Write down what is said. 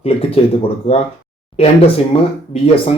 Click ചെയ്ത് കൊടുക്കുക. എന്റെ സിമ്മ് BSNL.